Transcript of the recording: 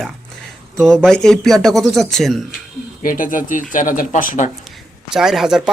তো ভাই, এই পেয়ারটা কত চাচ্ছেন? এটা যাচ্ছে 4500 টাকা। 4000।